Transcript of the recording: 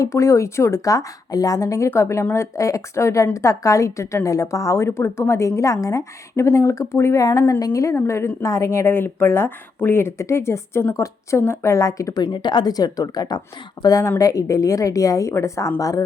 പുളി ഒഴിച്ചു കൊടുക്കുക, അല്ലാന്നുണ്ടെങ്കിൽ കുഴപ്പമില്ല. നമ്മൾ എക്സ്ട്രാ ഒരു 2 തക്കാളി ഇട്ടിട്ടുണ്ടല്ലോ, അപ്പോൾ ആ ഒരു പുളിപ്പ് മതിയെങ്കിൽ അങ്ങനെ. ഇനിയിപ്പോൾ നിങ്ങൾക്ക് പുളി വേണമെന്നുണ്ടെങ്കിൽ നമ്മളൊരു നാരങ്ങയുടെ വലിപ്പമുള്ള പുളി എടുത്തിട്ട് ജസ്റ്റ് ഒന്ന് കുറച്ചൊന്ന് വെള്ളമാക്കിയിട്ട് പിഴിഞ്ഞിട്ട് അത് ചേർത്ത് കൊടുക്കുക കേട്ടോ. അപ്പോൾ അതാ നമ്മുടെ ഇഡലി റെഡിയായി, ഇവിടെ സാമ്പാർ.